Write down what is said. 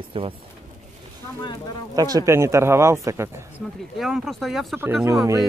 Есть у вас? Самое дорогое. Так, чтобы я не торговался, как Смотрите, я вам просто, я все покажу, а вы